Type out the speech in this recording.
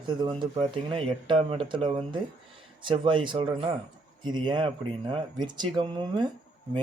அடுத்தது வந்து பார்த்திங்கன்னா 8ஆம் இடத்துல வந்து செவ்வாய் சொல்கிறேன்னா இது ஏன் அப்படின்னா விருச்சிகமும்.